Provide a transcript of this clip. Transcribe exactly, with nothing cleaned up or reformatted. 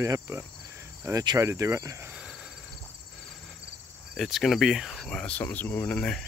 Yet, but I'm gonna try to do it. It's gonna be, wow, something's moving in there.